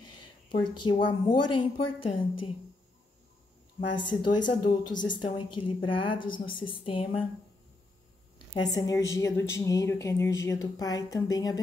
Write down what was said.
Porque o amor é importante. Mas se dois adultos estão equilibrados no sistema, essa energia do dinheiro, que é a energia do pai, também abençoa.